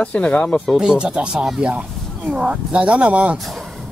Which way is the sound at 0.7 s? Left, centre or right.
Centre.